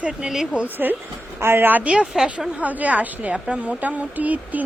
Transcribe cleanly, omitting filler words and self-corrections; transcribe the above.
Set নিলেই wholesale. আর Radia fashion হাউসে আসলে আপনার মোটামুটি 3